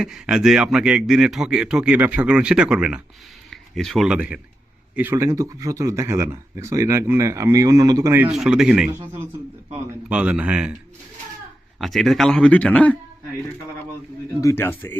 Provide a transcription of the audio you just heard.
যে আপনাকে একদিনে ঠকিয়ে ব্যবসা করবেন সেটা করবে না। এই শোলটা দেখেন, এই শোলটা কিন্তু খুব সচরাচর দেখা যায় না, দেখছো? এটা মানে আমি অন্য অন্য দোকানে এই শোলটা দেখি নাই, সচরাচর পাওয়া যায় না। পাওয়া যায় না। হ্যাঁ, আচ্ছা, এটার কালার হবে দুইটা না? হ্যাঁ, এটার কালার আপাতত দুইটা। দুইটা আছে।